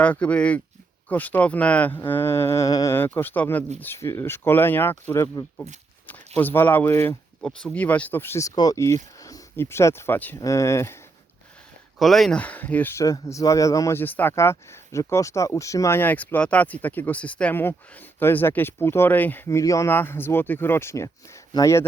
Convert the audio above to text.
Jakby kosztowne szkolenia, które by pozwalały obsługiwać to wszystko i przetrwać. Kolejna jeszcze zła wiadomość jest taka, że koszta utrzymania eksploatacji takiego systemu to jest jakieś 1,5 miliona złotych rocznie. Na jeden